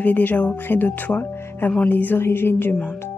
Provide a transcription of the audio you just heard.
Déjà auprès de toi avant les origines du monde.